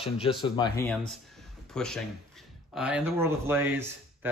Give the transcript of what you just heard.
Just with my hands pushing. In the world of lathes,